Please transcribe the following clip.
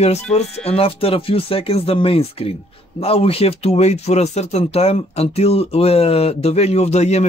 First and after a few seconds the main screen. Now we have to wait for a certain time until the value of the EMF.